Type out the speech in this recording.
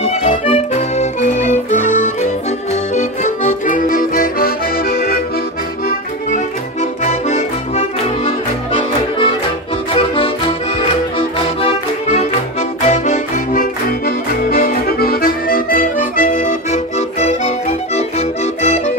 (no speech)